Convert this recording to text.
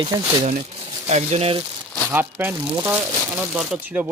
সেই ধরনের একজনের হাফ প্যান্ট মোটা আনার দরকার ছিল।